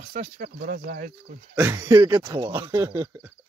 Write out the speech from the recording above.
خصهاش تفيق براسها حيت تكون كتخوى.